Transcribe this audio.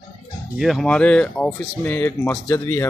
ये हमारे ऑफिस में एक मस्जिद भी है।